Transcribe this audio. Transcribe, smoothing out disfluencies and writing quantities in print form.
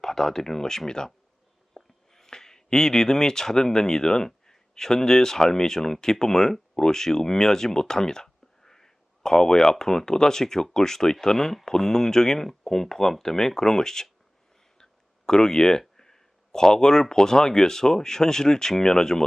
받아들이는 것입니다. 이 리듬이 차단된 이들은 현재의 삶이 주는 기쁨을 오롯이 음미하지 못합니다. 과거의 아픔을 또다시 겪을 수도 있다는 본능적인 공포감 때문에 그런 것이죠. 그러기에 과거를 보상하기 위해서 현실을 직면하지